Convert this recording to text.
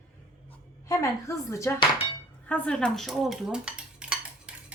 Hemen hızlıca hazırlamış olduğum